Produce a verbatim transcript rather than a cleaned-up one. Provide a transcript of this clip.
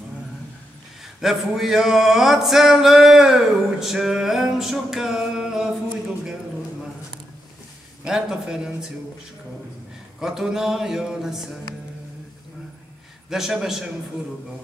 De fújja a cellő, úgysem soká fújdogálod már, mert a Ferenc Jóska katonája leszek már, de sebesen forog a